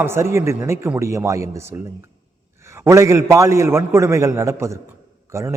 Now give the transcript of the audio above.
சரி என்று நினைக்க முடியுமா என்று சொல்லுங்கள். உலகில் பாலியல் வன்கொடுமைகள் நடப்பதற்கும் கருணை.